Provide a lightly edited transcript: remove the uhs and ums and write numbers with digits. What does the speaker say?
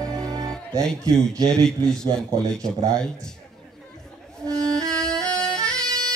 Thank you. Jerry, please go and collect your bride.